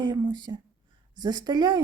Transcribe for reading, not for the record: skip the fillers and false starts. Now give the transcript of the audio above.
Застеляємо.